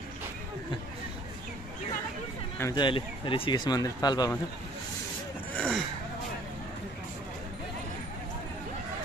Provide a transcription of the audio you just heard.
हामी चाहिँ अहिले ऋषिकेश मन्दिर पाल्पामा छौँ।